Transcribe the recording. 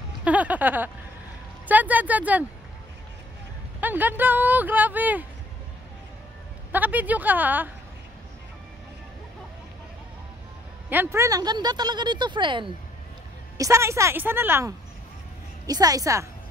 Diyan, diyan, diyan, diyan. Ang ganda oh, grabe. Naka-video ka ha? Yan, friend, ang ganda talaga dito, friend. Isa nga, isa, isa na lang. Isa, isa.